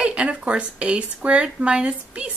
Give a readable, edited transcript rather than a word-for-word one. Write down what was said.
And of course, a squared minus b